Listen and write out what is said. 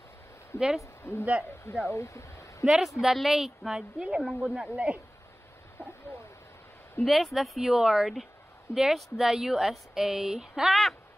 There's the ocean. There's the lake. Na dili man gud na lake. There's the fjord. There's the USA. Ah!